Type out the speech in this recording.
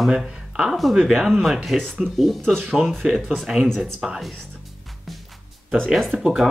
Aber wir werden mal testen, ob das schon für etwas einsetzbar ist. Das erste Programm